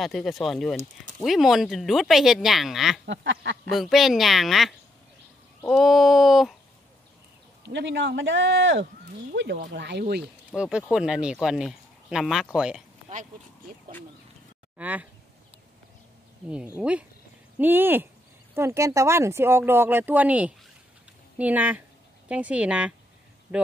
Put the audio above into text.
ถือกระสอนอยู่อั่น อุ้ย มนดูดไปเฮ็ดหยังอะ เบิ่งเป็นหยังอะ โอ้ แล้วพี่น้องมาเด้อ อุ้ย ดอกหลายหุ้ย เบิ่งไปค้นอันนี้ก่อนนี่ น้ำหมักข่อย ไปกูสิเก็บก่อนมัน อ่ะ นี่ อุ้ย นี่ ต้นแก่นตะวันสิออกดอกแล้วตัวนี้ นี่นะ จังซี่นะ